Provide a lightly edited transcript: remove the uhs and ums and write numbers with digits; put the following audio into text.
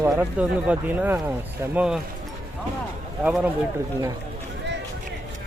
வரத்து வந்து பார்த்தீங்கன்னா செம வியாபாரம் போயிட்டுருக்குங்க.